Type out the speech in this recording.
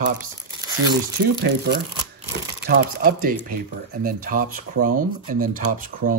Topps Series 2 paper, Topps Update paper, and then Topps Chrome, and then Topps Chrome.